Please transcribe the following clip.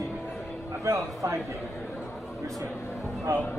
I've been on 5 day. We're just gonna,